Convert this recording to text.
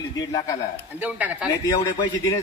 1.5 लाखाला. आणि देऊन टाका, चालेल. नाही ते एवढे पैसे दिले.